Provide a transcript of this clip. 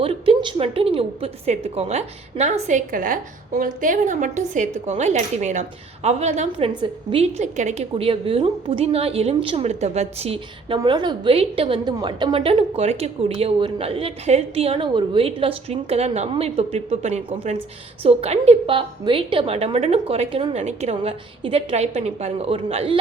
ஒரு பிஞ்ச் மட்டும் நீங்கள் உப்பு சேர்த்துக்கோங்க. நான் சேர்க்கலை, உங்களுக்கு தேவைன்னா மட்டும் சேர்த்துக்கோங்க, இல்லாட்டி வேணாம். அவ்வளோதான் ஃப்ரெண்ட்ஸு. வீட்டில் கிடைக்கக்கூடிய வெறும் புதினா எலுமிச்சம்பழத்தை வச்சு நம்மளோட வெயிட்டை வந்து மட்ட மட்டன்னு குறைக்கக்கூடிய ஒரு நல்ல ஹெல்த்தியான ஒரு வெயிட் லாஸ் ட்ரிங்க்கை தான் நம்ம இப்போ ப்ரிப்பேர் பண்ணியிருக்கோம் ஃப்ரெண்ட்ஸ். ஸோ கண்டிப்பாக வெயிட்டை மட மடன்னு குறைக்கணும்னு நினைக்கிறவங்க இதை ட்ரை பண்ணி பாருங்கள். ஒரு நல்ல